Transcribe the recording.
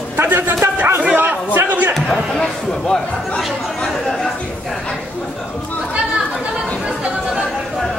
立って立って立って、あ、背中向けない。 Bora.